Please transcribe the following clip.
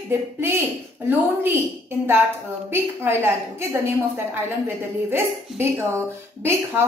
They play lonely in that big island. Okay, the name of that island where they live is Big.